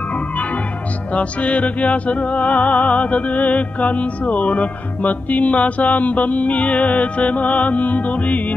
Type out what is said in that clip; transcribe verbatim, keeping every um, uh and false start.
Stasera che 'a serata de canzone, mettimmo 'a samba 'mmiez' 'e manduline.